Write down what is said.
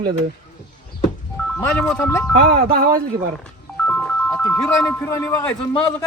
माझ्यामुळे थांबले. हा, 10 वाजले की बार. आता हिराणी फिराणी बघायचं आणि माझं काय?